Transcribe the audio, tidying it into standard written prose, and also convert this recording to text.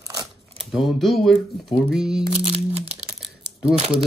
Don't do it for me. Do it for the